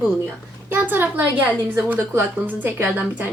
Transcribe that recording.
Bulunuyor. Yan taraflara geldiğimizde burada kulaklığımızın tekrardan bir tane